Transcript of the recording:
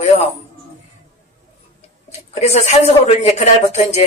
그래서 산소를 이제 그날부터 이제.